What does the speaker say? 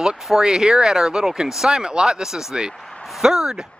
Look for you here at our little consignment lot. This is the third